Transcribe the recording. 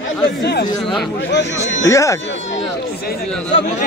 ياك.